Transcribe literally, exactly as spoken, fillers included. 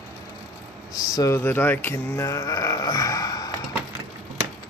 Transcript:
so that I can uh,